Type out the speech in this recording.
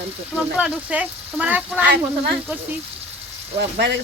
তোমার পোলা ঢুকছে, তোমার এক পোলা আমি করছি। বাইরে।